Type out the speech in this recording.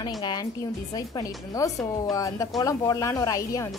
எங்கள் ஆன்ட்டியும் டிசைட் பண்ணிட்டு இருந்தோம். ஸோ அந்த கோலம் போடலான்னு ஒரு ஐடியா வந்து.